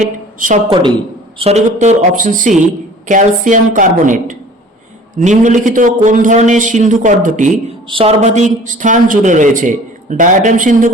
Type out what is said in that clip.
সবকটি। সঠিক উত্তর option C, calcium carbonate. নিম্নলিখিত কোন ধরনের সিন্ধুকর্দটি সর্বাধিক স্থান জুড়ে রয়েছে? ডায়াটম সিন্ধু।